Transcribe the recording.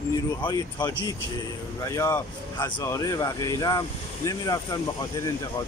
نیروهای تاجیک و یا هزاره و غیره هم نمی‌رفتن به خاطر انتقاد.